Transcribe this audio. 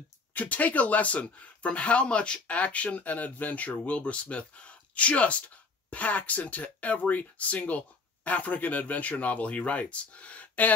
Could take a lesson from how much action and adventure Wilbur Smith just packs into every single African adventure novel he writes. And